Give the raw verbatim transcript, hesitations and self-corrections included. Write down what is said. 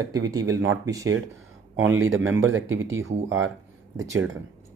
Activity will not be shared, only the members activity who are the children.